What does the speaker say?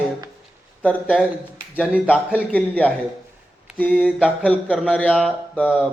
तर त्या ज्यांनी दाखल केलेली आहे ती दाखल करणाऱ्या.